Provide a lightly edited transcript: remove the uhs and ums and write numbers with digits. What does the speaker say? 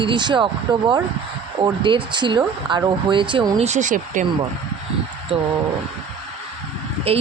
30শে October ওর date ছিল, আর ও হয়েছে 19শে September. তো এই।